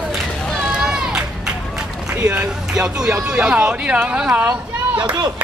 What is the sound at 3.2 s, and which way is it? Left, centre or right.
Speech, centre.